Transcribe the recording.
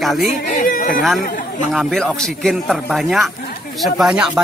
Kali dengan mengambil oksigen terbanyak sebanyak.